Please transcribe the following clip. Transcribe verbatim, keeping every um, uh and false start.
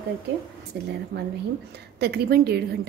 करके। बिस्मिल्लाहिर्रहमानिर्रहीम। तकरीबन डेढ़ घंटा।